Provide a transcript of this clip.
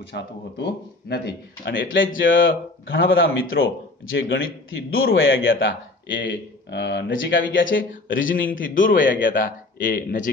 પૂછાતું હોતું નથી. અને એટલે જ ઘણા બધા મિત્રો જે ગણિતથી દૂર વયા ગયા હતા એ નજીક આવી ગયા છે, રિઝનિંગથી દૂર વયા ગયા હતા એ નજીક.